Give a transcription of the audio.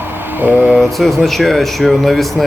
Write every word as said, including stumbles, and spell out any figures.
Е, Це означає, що навісне